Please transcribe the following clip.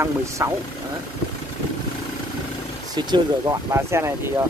16. Đấy. Chưa rửa dọn. Và xe này thì